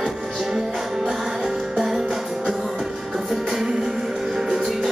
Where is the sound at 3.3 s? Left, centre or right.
Centre.